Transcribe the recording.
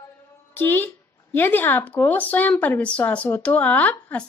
कि यदि आपको स्वयं पर विश्वास हो तो आप।